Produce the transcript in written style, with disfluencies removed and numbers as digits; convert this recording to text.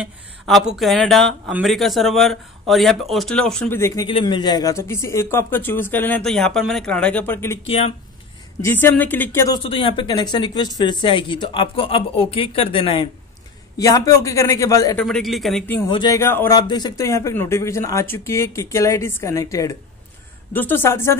आपको Canada, America server और यहाँ पे ऑस्ट्रेलिया ऑप्शन भी देखने के लिए मिल जाएगा। तो किसी एक को आपको चूज कर लेना है। तो यहाँ पर मैंने कनाडा के ऊपर क्लिक किया। जिसे हमने क्लिक किया दोस्तों तो यहाँ पे कनेक्शन रिक्वेस्ट फिर से आएगी, तो आपको अब ओके कर देना है। यहाँ पे ओके करने के बाद ऑटोमेटिकली कनेक्टिंग हो जाएगा और आप देख सकते हो यहाँ पे एक नोटिफिकेशन आ चुकी है कि के light is connected. दोस्तों साथ ही साथ।